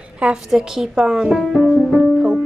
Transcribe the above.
Have to keep on hoping.